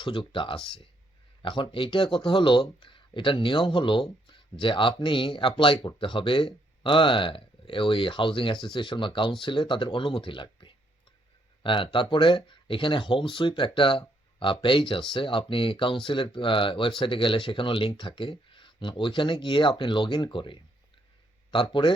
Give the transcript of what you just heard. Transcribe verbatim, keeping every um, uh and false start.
সুযোগটা আছে। এখন এইটা কথা হলো, এটার নিয়ম হলো যে আপনি অ্যাপ্লাই করতে হবে, হ্যাঁ, ওই হাউজিং অ্যাসোসিয়েশন বা কাউন্সিলে তাদের অনুমতি লাগবে। হ্যাঁ, তারপরে এখানে হোম সুইপ একটা পেজ আছে, আপনি কাউন্সিলের ওয়েবসাইটে গেলে সেখানেও লিঙ্ক থাকে, ওইখানে গিয়ে আপনি লগ ইন করে তারপরে।